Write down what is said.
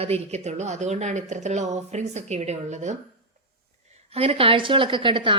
ഇരിക്കത്തുള്ളൂ. അതുകൊണ്ടാണ് ഇത്തരത്തിലുള്ള ഓഫറിങ്സ് ഒക്കെ ഇവിടെ ഉള്ളത്. അങ്ങനെ കാഴ്ചകളൊക്കെ കണ്ട്.